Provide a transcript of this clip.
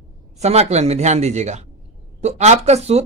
समाकलन में ध्यान दीजिएगा। तो आपका सूत्र।